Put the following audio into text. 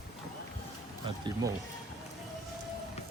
อาติโม